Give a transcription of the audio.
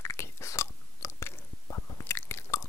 Che sonno, mamma mia che sonno.